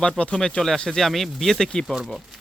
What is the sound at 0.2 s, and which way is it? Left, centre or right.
Speech, left.